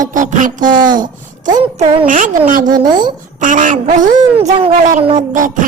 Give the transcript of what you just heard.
থাকে, কিন্তু নাগ নাগিনী তারা গহীন জঙ্গলের মধ্যে।